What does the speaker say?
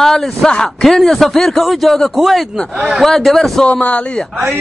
Saxa. Kenya safiirka u jooga Kuwaydna waa gabar Soomaaliya.